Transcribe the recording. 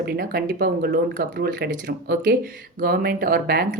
அப்படின்னா கண்டிப்பாக உங்கள் லோனுக்கு அப்ரூவல் கிடைச்சிரும். Okay, government R bank.